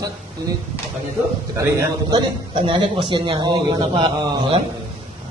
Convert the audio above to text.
Ini Makanya itu Tadi ya. Tadi tanya aja ke pasiennya, ini gimana Pak? Ya kan?